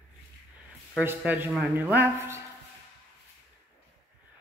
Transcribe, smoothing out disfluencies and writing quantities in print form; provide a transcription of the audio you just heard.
First bedroom on your left.